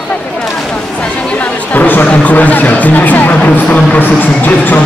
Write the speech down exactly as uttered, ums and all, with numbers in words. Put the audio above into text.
Rusza konkurencja pięćdziesiąt metrów stylem klasycznym dziewcząt.